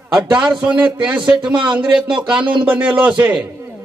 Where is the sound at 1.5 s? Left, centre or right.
Right.